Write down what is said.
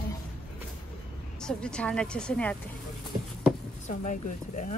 सब्जी छानना अच्छे से नहीं आते। Somebody good today, huh?